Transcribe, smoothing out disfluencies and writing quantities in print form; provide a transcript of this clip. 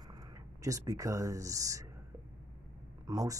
Just because most